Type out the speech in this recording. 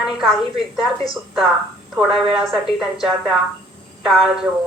काही विद्यार्थी सुद्धा थोड्या वेळासाठी त्यांच्या त्या टाळ घेऊन.